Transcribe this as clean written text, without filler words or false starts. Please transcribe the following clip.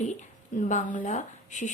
Bangla.